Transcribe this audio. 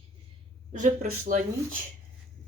Вже пройшла ніч.